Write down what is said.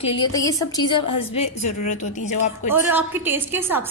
ले लिया, तो ये सब चीज़ें हस्बे ज़रूरत होती हैं जो आपको और आपके टेस्ट के हिसाब।